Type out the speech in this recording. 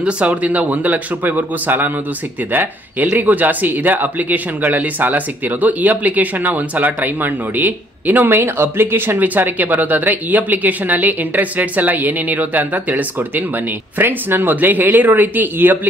1,000ದಿಂದ 1 ಲಕ್ಷ ರೂಪಾಯಿವರೆಗೂ ಸಾಲ ಅನ್ನೋದು ಸಿಗ್ತಿದೆ. ಎಲ್ರಿಗೂ ಜಾಸ್ತಿ ಇದೇ ಅಪ್ಲಿಕೇಶನ್ ಗಳಲ್ಲಿ ಸಾಲ ಸಿಗ್ತಿರೋದು. ಈ ಅಪ್ಲಿಕೇಶನ್ ನ ಒಂದ್ಸಲ ಟ್ರೈ ಮಾಡಿ ನೋಡಿ. ಇನ್ನು ಮೈನ್ ಅಪ್ಲಿಕೇಶನ್ ವಿಚಾರಕ್ಕೆ ಬರೋದಾದ್ರೆ ಈ ಅಪ್ಲಿಕೇಶನ್ ಅಲ್ಲಿ ಇಂಟ್ರೆಸ್ಟ್ ರೇಟ್ಸ್ ಎಲ್ಲ ಏನೇನಿರುತ್ತೆ ಅಂತ ತಿಳಿಸ್ಕೊಡ್ತೀನಿ ಬನ್ನಿ. ಫ್ರೆಂಡ್ಸ್, ನಾನು ಮೊದಲೇ ಹೇಳಿರೋ ರೀತಿ ಈ